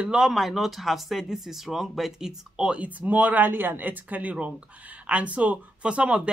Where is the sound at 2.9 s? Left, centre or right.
Right.